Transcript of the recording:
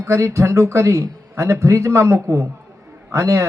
કરી ઠંડુ કરી અને ફ્રીજમાં મૂકવું અને.